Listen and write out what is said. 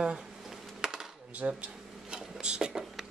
Unzipped. Oops.